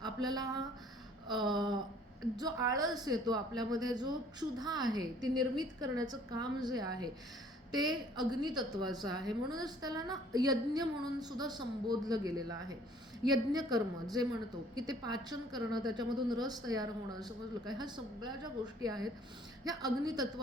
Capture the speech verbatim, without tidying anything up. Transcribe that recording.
आपल्याला जो आळस येतो, आपल्यामध्ये जो क्षुधा आहे ती निर्मित करण्याचं काम जे आहे ते अग्नितत्वाचं आहे. म्हणूनच त्याला ना यज्ञ म्हणून सुद्धा संबोधलं गेलेलं आहे. यज्ञकर्म जे म्हणतो की ते पाचन करणं, त्याच्यामधून रस तयार होणं, समजलं का? ह्या सगळ्या ज्या गोष्टी आहेत ह्या अग्नितत्व.